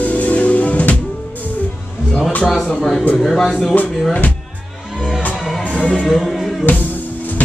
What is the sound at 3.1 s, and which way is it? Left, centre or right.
Speech, centre.